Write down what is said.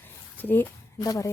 ഇച്ചിരി എന്താ പറയുക.